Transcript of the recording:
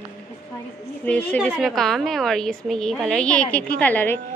Sleeve से भी इसमें काम है और इसमें यही कलर, ये एक एक ही कलर है।